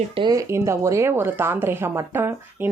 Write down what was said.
இந்த ஒரே ஒரு தாந்திரிகம் மட்டும்.